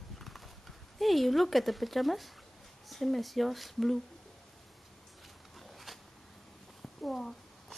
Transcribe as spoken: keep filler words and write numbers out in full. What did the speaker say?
Hey, you look at the pajamas. Same as yours, blue. Wow.